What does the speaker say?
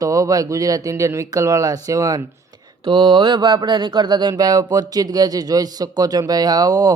તો ભાઈ, ગુજરાત ઇન્ડિયન વ્હીકલવાળા સેવન. તો હવે ભાઈ આપણે નીકળતા થઈને ભાઈ હવે પહોંચી જ ગયા છે, જોઈ શકો છો ને ભાઈ. આવો.